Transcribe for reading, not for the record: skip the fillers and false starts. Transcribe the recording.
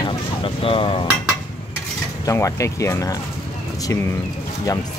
ครับแล้วก็ จังหวัดใกล้เคียงนะฮะ ชิมยำ